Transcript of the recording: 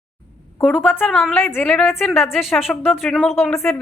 গরু পাচার মামলায় জেলে রয়েছেন রাজ্যের শাসক দল তৃণমূল কংগ্রেসের।